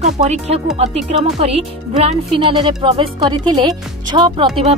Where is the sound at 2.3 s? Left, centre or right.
Centre.